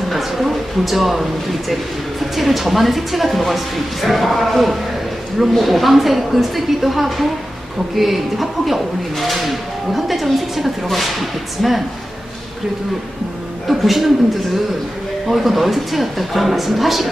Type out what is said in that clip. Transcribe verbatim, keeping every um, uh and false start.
마찬가지로 도전도 이제 색채를 저만의 색채가 들어갈 수도 있을 것 같고, 물론 뭐 오방색을 쓰기도 하고 거기에 이제 화폭에 어울리는 뭐 현대적인 색채가 들어갈 수도 있겠지만, 그래도 음, 또 보시는 분들은 어 이거 너의 색채 같다 그런 말씀도 하시기.